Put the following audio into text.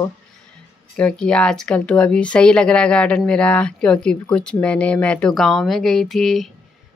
क्योंकि आजकल तो अभी सही लग रहा है गार्डन मेरा, क्योंकि कुछ मैं तो गांव में गई थी।